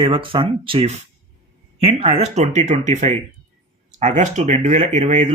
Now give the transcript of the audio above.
Sevak Sangh chief in August 2025? August 2025.